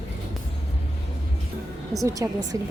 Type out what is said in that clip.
Взуття досить.